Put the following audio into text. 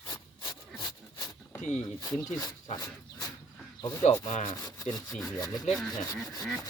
ที่ชิ้นที่สัตว์เนี่ย เขาก็จะออกมาเป็นสี่เหลี่ยมเล็กๆเนี่ย